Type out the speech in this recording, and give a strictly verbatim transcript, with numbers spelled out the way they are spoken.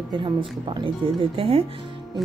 फिर हम उसको पानी दे देते हैं।